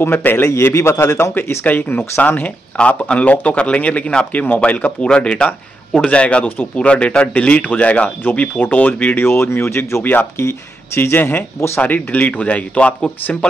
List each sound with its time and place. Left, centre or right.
0.0 s speech: left
0.7 s a man's voice: left
1.7 s speech: left
8.2 s speech: left
9.1 s speech: left
10.4 s speech: left
11.0 s speech: left
11.8 s speech: left